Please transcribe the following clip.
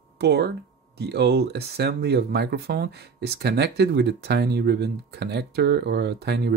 Board, the whole assembly of microphone is connected with a tiny ribbon connector or a tiny